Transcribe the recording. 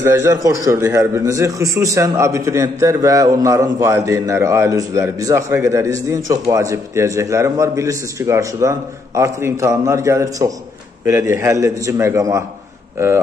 İzləyicilər, xoş gördük hər birinizi. Xüsusən abituriyentlər və onların valideynləri, ailə üzvləri bizi axıra qədər izləyin. Çox vacib deyəcəklərim var. Bilirsiniz ki, qarşıdan artıq imtahanlar gəlir. Çox, belə deyək, həll edici məqama.